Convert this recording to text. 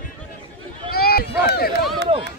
Middle.